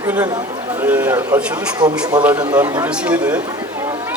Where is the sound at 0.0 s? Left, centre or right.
Centre.